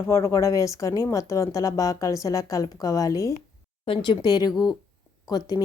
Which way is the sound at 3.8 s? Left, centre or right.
Left.